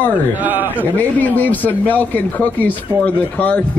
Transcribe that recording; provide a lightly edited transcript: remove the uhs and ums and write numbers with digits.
And maybe leave some milk and cookies for the car.